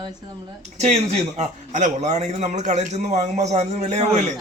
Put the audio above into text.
വെച്ച് നമ്മൾ ചെയ്യുന്നു. അല്ല, ഉള്ളതാണെങ്കിലും നമ്മൾ കടയിൽ ചെന്ന് വാങ്ങുമ്പോൾ ആ സാധനത്തിന് വിലയാവുമല്ലേ?